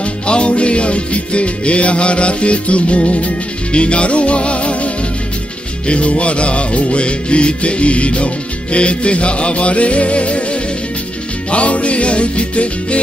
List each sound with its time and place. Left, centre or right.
0.0 s music: left